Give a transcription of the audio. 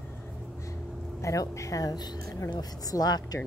I don't know if it's locked or